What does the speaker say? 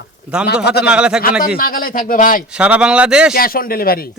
দাম দর হাতে নাগালে থাকবে নাকি? নাগালে থাকবে ভাই। সারা বাংলাদেশ cash on delivery.